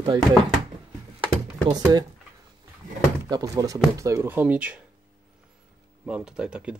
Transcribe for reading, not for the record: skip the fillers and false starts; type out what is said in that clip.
Tutaj tej kosy. Ja pozwolę sobie ją tutaj uruchomić. Mamy tutaj takie